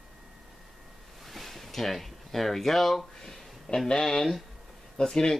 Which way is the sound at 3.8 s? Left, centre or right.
Centre.